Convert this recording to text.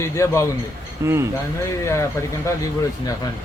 ఇదే బాగుంది. దాని మీద 10 క్వింటాలు దిగుబడి వచ్చింది ఎకరానికి.